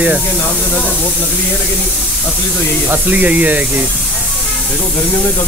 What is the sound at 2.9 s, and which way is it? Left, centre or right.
Speech, right.